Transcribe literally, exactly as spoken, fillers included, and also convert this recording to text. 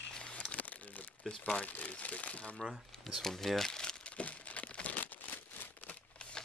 And in the, this bag is the camera, this one here.